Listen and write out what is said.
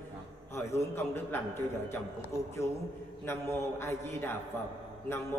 Hồi hướng công đức lành cho vợ chồng của cô chú. Nam mô A Di Đà Phật. Nam mô.